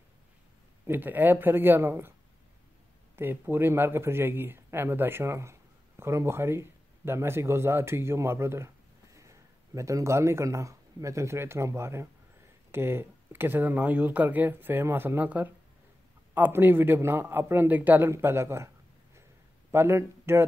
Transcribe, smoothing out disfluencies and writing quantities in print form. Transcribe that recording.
نہیں تے ایہہ پھر گیا نا، تے پوری امریکہ پھر جائے گی۔ ایہہ میں دس چھوڑاں۔ Khurram Bukhari, the message goes out to you, my brother. میں تینوں گال نہیں کڈھنا، میں تینوں صرف اتنا باہر ہاں کہ کسے دا ناں یوز کر کے فیم حاصل نہ کر، اپنی ویڈیو بنا، اپنے اندر اک ٹیلنٹ پیدا کر۔ پہلے جیہڑا۔